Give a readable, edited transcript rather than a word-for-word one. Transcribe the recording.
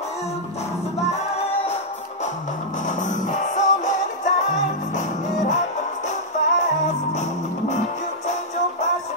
To survive. So many times it happens too fast. You change your passion.